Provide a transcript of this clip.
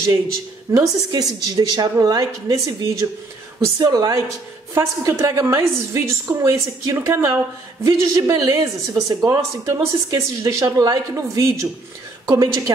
Gente, não se esqueça de deixar um like nesse vídeo. O seu like faz com que eu traga mais vídeos como esse aqui no canal. Vídeos de beleza, se você gosta, então não se esqueça de deixar o like no vídeo. Comente aqui.